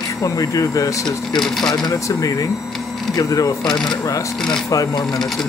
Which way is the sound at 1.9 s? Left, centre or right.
Left.